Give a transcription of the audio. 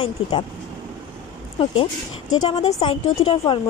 Theta. ওকে, যেটা আমাদের sign two থিটার ফর্মুলা।